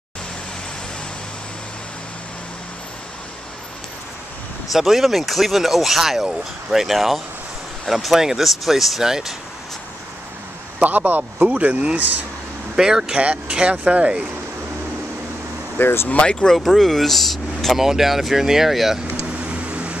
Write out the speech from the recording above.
So I believe I'm in Cleveland, Ohio right now, and I'm playing at this place tonight, Baba Budan's Bearcat Cafe. There's micro brews. Come on down if you're in the area.